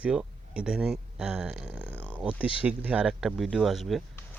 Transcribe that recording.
ইদানিং অতি শীঘ্রই আর একটা ভিডিও আসবে।